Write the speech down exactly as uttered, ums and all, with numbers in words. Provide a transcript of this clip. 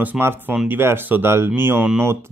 Smartphone diverso dal mio Note.